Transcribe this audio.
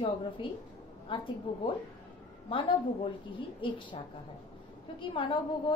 Geography, आर्थिक भूगोल मानव भूगोल की ही एक शाखा है, क्योंकि मानव भूगोल।